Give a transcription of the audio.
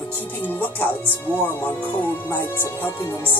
For keeping lookouts warm on cold nights and helping them.